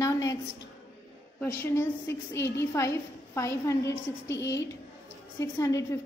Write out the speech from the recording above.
Now next question is 685, 568, 650.